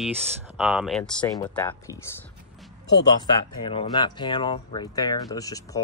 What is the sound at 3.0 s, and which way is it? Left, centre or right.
Speech, centre.